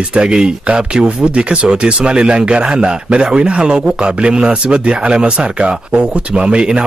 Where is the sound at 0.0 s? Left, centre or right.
Right.